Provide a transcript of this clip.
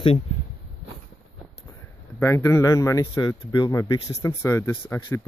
The bank didn't loan money so to build my big system, so this actually